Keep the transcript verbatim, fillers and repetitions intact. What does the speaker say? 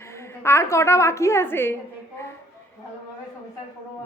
আর কটা বাকি আছে? ভালোভাবে সংসার করো।